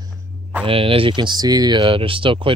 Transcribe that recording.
And as you can see, there's still quite